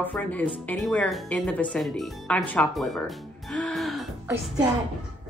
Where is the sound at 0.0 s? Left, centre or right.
Centre.